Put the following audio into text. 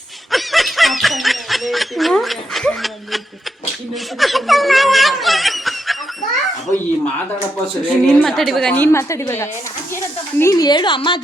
ಅಪ್ಪ, ಈ ಮಾತಾಡಪ್ಪ ಸರಿ. ನೀನ್ ಮಾತಾಡಿವಾಗ, ನೀನ್ ಮಾತಾಡಿವಾಗ, ನೀನ್ ಹೇಳು ಅಮ್ಮ.